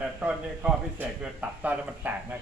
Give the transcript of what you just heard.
แต่ต้นนี้ข้อพิเศษคือตัดต้นแล้วมันแตกนะ